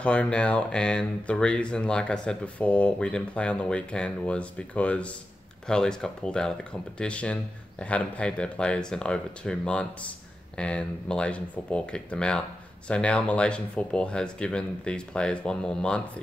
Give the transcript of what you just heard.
Home now, and the reason, like I said before, we didn't play on the weekend was because Perlis got pulled out of the competition. They hadn't paid their players in over 2 months, and Malaysian football kicked them out. So now Malaysian football has given these players one more month.